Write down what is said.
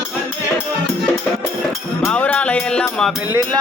మావురాల ఎల్లమ్మ పెళ్ళిళ్ళ.